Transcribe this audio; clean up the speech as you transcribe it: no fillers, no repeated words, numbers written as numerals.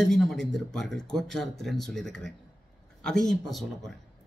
பலவீனம் அடைந்திருப்பார்கள் கோச்சாரத்தில்னு சொல்லியிருக்கிறேன். அதையும் இப்போ சொல்ல போகிறேன்.